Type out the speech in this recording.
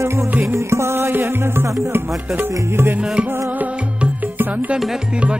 උඩින් පායන සඳ මට සිහි වෙනවා. සඳ නැතිව.